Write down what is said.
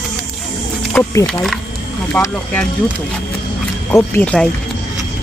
Copyright. Nos va a bloquear YouTube. Copyright.